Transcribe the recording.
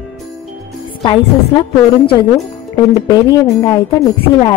ஸ்பைசஸ்லாம் பொரிஞ்சதும் 2 பெரிய வெங்காயத்தை மிக்சியில்.